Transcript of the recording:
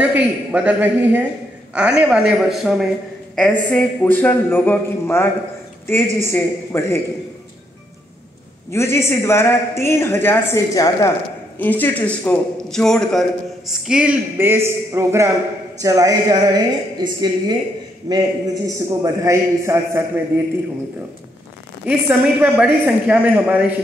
की बदल रही है। आने वाले वर्षों में ऐसे कुशल लोगों की मांग तेजी से बढ़ेगी। यूजीसी द्वारा 3000 से ज़्यादा इंस्टीट्यूट्स को जोड़कर skill based programme चलाए जा रहे हैं। इसके लिए मैं यूजीसी को बधाई भी साथ साथ में देती हूँ। मित्रों, इस समिट में बड़ी संख्या में हमारे।